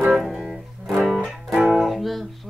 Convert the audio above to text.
(no speech)